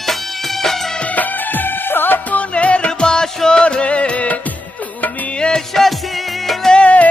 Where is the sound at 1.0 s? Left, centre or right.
Left.